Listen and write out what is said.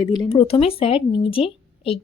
দিলেন। প্রথমে স্যার নিজে এই